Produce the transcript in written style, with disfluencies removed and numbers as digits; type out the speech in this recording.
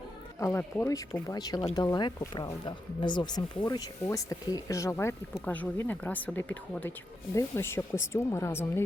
Але поруч побачила далеко, правда, не зовсім поруч, ось такий жилет, і покажу, він якраз сюди підходить. Дивно, що костюми разом не